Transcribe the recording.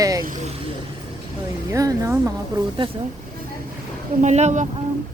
Ayan, oh, mga prutas, oh. Tumalawak ang